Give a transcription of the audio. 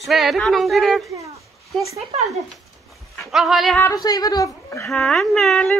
Hvad er det for nogle, det der? Det er snebolde. Og Holly, har du set, hvad du har? Hej, Malle.